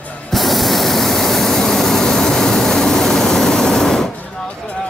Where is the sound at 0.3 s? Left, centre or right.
Centre.